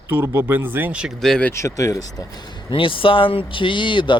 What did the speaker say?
Турбобензинчик 9400. Nissan Tiida.